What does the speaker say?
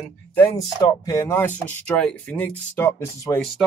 Then stop here, nice and straight. If you need to stop, this is where you stop.